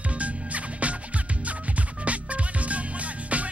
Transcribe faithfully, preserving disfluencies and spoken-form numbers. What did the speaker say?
(no speech)